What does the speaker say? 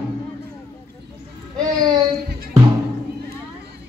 8.